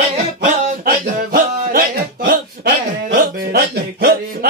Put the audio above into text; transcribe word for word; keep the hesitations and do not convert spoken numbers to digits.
पाक दरबारे तो रब रब करना।